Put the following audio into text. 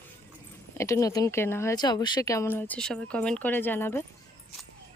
এটা নতুন কেনা হয়েছে, অবশ্যই কেমন হয়েছে সবাই কমেন্ট করে জানাবে।